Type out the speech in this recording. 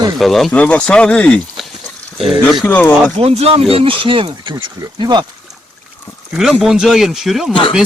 Bakalım. Şuna baksana abi. Evet. 4 kilo var. Abi boncuğa mı gelmiş şeye mi? 2,5 kilo. Bir bak. Görüyor musun? Boncuğa gelmiş, görüyor musun? Bak ben